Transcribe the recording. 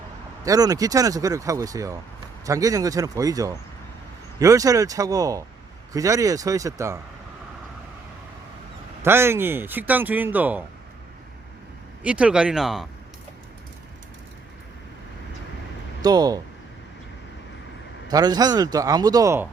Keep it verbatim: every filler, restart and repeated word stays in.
때로는 귀찮아서 그렇게 하고 있어요. 잠겨진 것처럼 보이죠. 열쇠를 차고 그 자리에 서 있었다. 다행히 식당 주인도 이틀간이나 또 다른 사람들도 아무도.